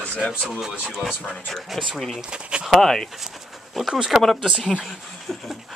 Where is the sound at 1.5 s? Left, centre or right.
Centre.